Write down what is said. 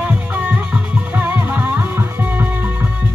(no speech)